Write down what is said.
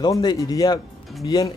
¿Dónde iría bien?